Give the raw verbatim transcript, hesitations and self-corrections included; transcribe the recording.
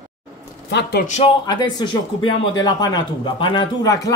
Fatto ciò, adesso ci occupiamo della panatura. Panatura classica.